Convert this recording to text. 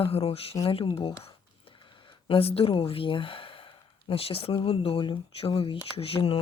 Гроші, на любов, на здоров'я, на щасливу долю, чоловічу, жіночу.